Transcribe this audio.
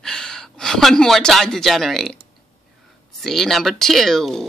One more time to generate. See, number 2.